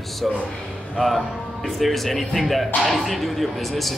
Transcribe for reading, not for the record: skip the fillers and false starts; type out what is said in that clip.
So if there's anything to do with your business,